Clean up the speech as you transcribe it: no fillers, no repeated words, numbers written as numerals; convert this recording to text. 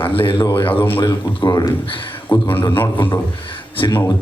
ಅಲ್ಲೇ ಎಲ್ಲೋ ಯಾವುದೋ ಮೂಲೆಯಲ್ಲಿ ಕೂತ್ಕೊಂಡು ನೋಡಿಕೊಂಡು ಸಿನಿಮಾ.